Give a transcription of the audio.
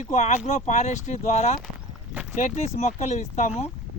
మీకు agro forestry ద్వారా cherries మొక్కలు ఇస్తాము.